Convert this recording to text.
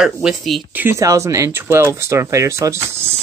Start with the 2012 Stormfighter, so I'll just